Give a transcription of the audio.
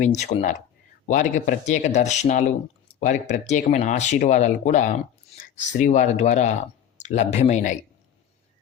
విన్నవించుకున్నారు. వారికి ప్రత్యేక దర్శనాలు, వారికి ప్రత్యేకమైన ఆశీర్వాదాలు కూడా శ్రీవారి ద్వారా లభ్యమైనాయి.